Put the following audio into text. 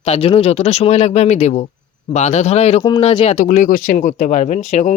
তার জন্য যতটা সময় লাগবে আমি দেবো। বাঁধা ধরা এরকম না যে এতগুলোই কোশ্চেন করতে পারবেন, সেরকম।